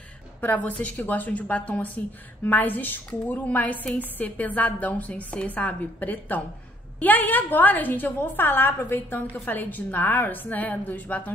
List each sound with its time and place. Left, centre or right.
0.4 s a woman's voice: left